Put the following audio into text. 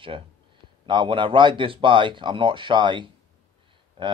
Now when I ride this bike, I'm not shy.